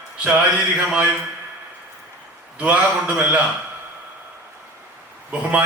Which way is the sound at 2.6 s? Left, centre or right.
Centre.